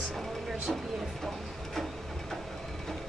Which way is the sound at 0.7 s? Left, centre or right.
Centre.